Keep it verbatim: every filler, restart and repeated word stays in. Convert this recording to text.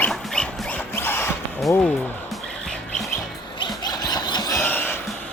Oh.